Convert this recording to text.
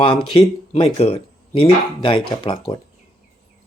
ความคิดไม่เกิดนิมิตใดจะปรากฏ